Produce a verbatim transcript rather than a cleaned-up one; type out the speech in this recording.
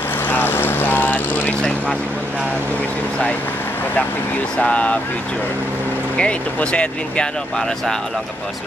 Uh, sa tourism, possible na tourism site, productive use sa future. Okay, ito po si Edwin Piano para sa Olongapo.